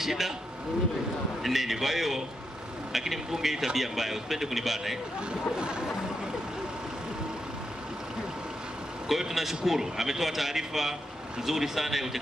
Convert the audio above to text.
Shida nini? Kwa hiyo lakini mbunge, hii tabia mbaya usipende kunibana eh. Kwa hiyo tunashukuru ametoa taarifa nzuri sana ya.